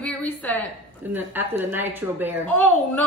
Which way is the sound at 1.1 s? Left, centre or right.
Centre.